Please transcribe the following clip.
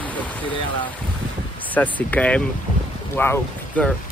Ça c'est quand même... Waouh, putain.